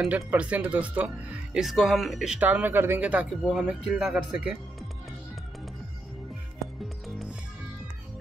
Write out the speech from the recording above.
100% दोस्तों। इसको हम स्टार में कर देंगे ताकि वो हमें किल ना कर सके।